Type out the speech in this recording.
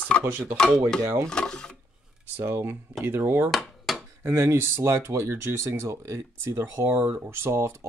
To push it the whole way down. So either or. And then you select what you're juicing. So it's either hard or soft.